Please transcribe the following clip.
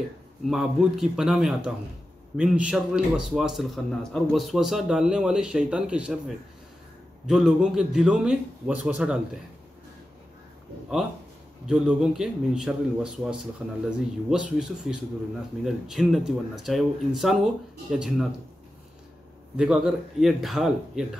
माबूद की पनाह में आता हूँ, मिन शर्रिल वसवासिल खन्नास, और वसवसा डालने वाले शैतान के शर से, जो लोगों के दिलों में वसवसा डालते हैं, और जो लोगों के मिन शर्रिल वसवासिल खन्नास अल्लज़ी युवस्विसु फ़ी सुदूरिन नास मिनल जिन्नति वन नास, चाहे वो इंसान हो या जिन्नात हो। देखो, अगर ये ढाल।